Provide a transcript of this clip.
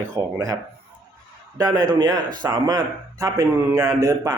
ของนะครับ ด้านในตรงนี้สามารถถ้าเป็นงานเดินป่า